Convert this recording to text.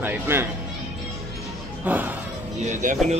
Like, man. Yeah, definitely.